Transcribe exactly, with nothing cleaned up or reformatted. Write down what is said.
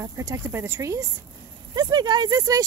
Protected by the trees. This way, guys, this way.